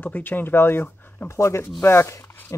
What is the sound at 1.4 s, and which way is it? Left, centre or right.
Speech, left.